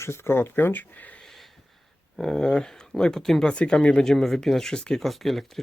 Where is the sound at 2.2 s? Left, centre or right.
Centre.